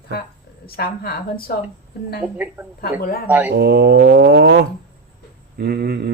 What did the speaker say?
พระสามหาเพิ่นซองเพิ่นนั่งพระโบราณ โอ้